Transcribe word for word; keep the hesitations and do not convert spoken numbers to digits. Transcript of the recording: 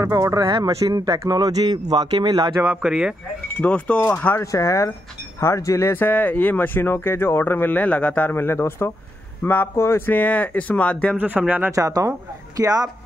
पे ऑर्डर है। Machine technology वाकई में लाजवाब करी है दोस्तों। हर शहर हर ज़िले से ये मशीनों के जो ऑर्डर मिल रहे हैं लगातार मिल रहे हैं दोस्तों। मैं आपको इसलिए इस माध्यम से समझाना चाहता हूँ कि आप।